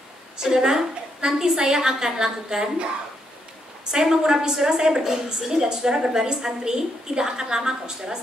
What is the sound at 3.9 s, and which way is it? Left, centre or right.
A woman's voice, centre.